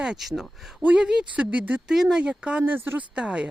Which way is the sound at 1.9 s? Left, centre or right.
Centre.